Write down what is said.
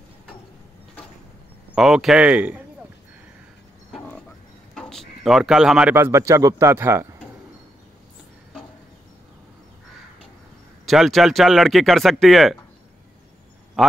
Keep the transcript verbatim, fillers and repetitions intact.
Okay. और कल हमारे पास बच्चा गुप्ता था। चल चल चल, लड़की कर सकती है।